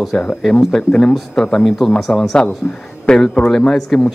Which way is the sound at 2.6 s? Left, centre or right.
Centre.